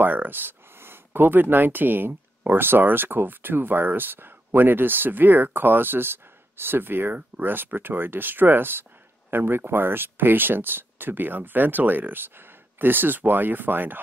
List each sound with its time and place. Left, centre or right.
0.0 s speech: right